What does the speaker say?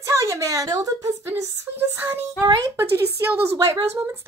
Tell you, man, build-up has been as sweet as honey. All right, but did you see all those white rose moments?